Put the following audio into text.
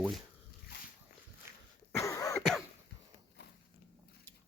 Ой.